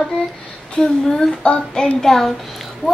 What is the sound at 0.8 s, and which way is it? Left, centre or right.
Speech, centre.